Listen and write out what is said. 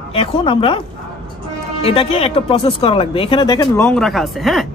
এখন আমরা এটাকে একটা প্রসেস করা লাগবে। এখানে দেখেন লং রাখা আছে, হ্যাঁ।